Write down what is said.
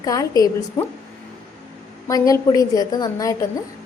1/4 table spoon മഞ്ഞൾപ്പൊടിയും ചേർത്ത് നന്നായിട്ടൊന്ന്